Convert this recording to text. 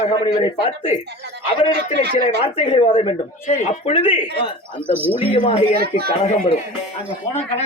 மகாமுனிவரை பார்த்து அவரிடத்திலே சில வார்த்தைகளை ஓத வேண்டும். அப்பொழுது அந்த மூலியமாக எனக்கு கலகம் வரும். அங்க போனா.